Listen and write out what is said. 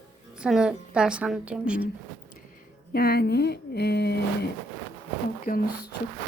Sana ders anlatıyormuş gibi. Yani okyanus çok.